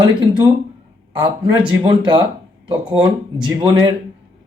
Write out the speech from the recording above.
তাহলে কিন্তু আপনার জীবনটা তখন জীবনের